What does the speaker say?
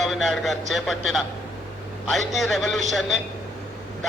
నాయుడు గారు చేపట్టిన IT రెవల్యూషన్ని.